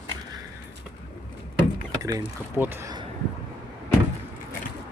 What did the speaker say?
Відкриємо капот.